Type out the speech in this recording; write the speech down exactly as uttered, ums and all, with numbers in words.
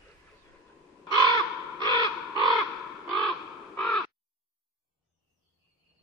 (no speech)